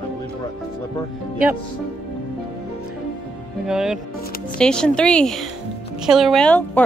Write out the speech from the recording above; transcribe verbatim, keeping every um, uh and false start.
I believe we're at the Flipper. Yep. We're going to station three, killer whale or